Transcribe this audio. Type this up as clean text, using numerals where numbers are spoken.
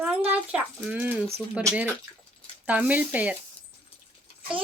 Super பேர், தமிழ் பெயர்.